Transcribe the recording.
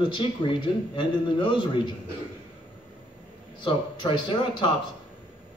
The cheek region and in the nose region. So Triceratops.